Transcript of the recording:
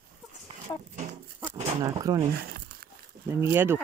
Nakrunim da mi jedu.